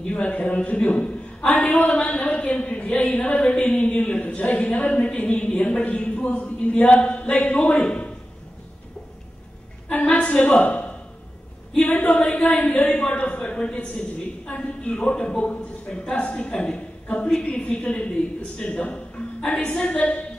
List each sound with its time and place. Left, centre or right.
0.0 s a woman's voice: left
9.8 s a sound: left
12.0 s a woman's voice: left